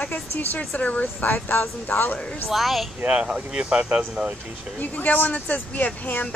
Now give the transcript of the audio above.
Has t-shirts that are worth $5,000. Why? Yeah, I'll give you a $5,000 t-shirt. You can get one that says we have ham.